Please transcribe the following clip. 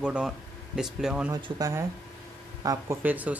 Display on हो चुका है। आपको फिर से।